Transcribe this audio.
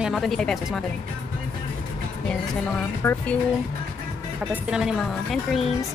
Ayan, mga 25 pesos, mga ganun. Ayan, may mga perfume. Tapos ito naman yung mga hand creams.